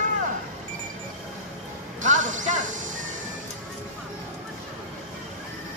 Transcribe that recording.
カードスキャン。